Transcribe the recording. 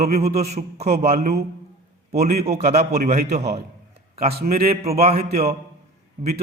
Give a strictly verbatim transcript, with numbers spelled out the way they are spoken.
দ্রবীভূত সূক্ষ্ম বালু, পলি ও কাদা পরিবাহিত হয়। কাশ্মীরে প্রবাহিত।